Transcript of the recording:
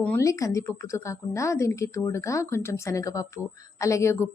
Only కందిపప్పుతో కాకుండా దీనికి తోడుగా కొంచెం శనగపప్పు, అలాగే.